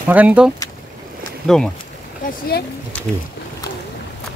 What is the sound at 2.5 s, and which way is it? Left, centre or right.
Speech, left.